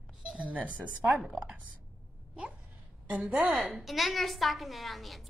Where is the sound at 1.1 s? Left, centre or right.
Centre.